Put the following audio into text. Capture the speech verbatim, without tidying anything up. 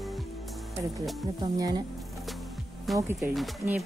എടുക്കുക. ഇതിപ്പം ഞാൻ നോക്കിക്കഴിഞ്ഞു. ഇനി.